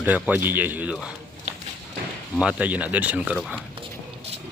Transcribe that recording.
પહોંચી જાય છે જો માતાજીના દર્શન કરવા.